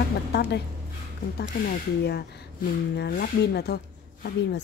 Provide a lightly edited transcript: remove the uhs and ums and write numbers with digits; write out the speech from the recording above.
Bật tắt đây. Công tắc cái này thì mình lắp pin vào thôi. Lắp pin vào.